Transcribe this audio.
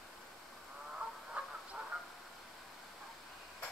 (no speech)